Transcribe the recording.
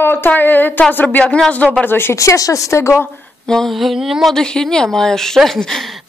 Ta zrobiła gniazdo, bardzo się cieszę z tego. No, młodych nie ma jeszcze.